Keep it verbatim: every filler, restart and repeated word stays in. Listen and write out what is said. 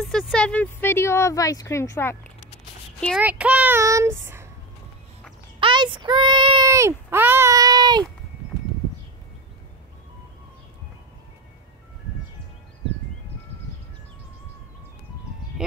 Is the seventh video of Ice Cream Truck. Here it comes! Ice cream! Hi!